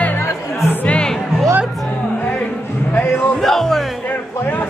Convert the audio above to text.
That was insane. What? Hey, no way.